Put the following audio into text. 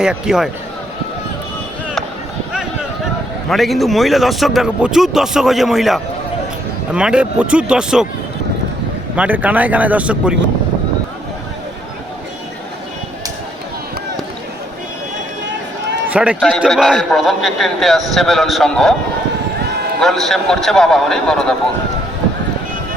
কি হয়। মাঠে কিন্তু মহিলা দর্শক দেখো, প্রচুর দর্শক হয়েছে মহিলা। আর মাঠে প্রচুর দর্শক, মাঠের কানায় কানায় দর্শক পরিপূর্ণ। শটে ক্রিস্টোফার। প্রথম কিকটি নিতে আসছে মিলন সংঘ, গোল সেভ করছে বাবা হরি বরদাপুর।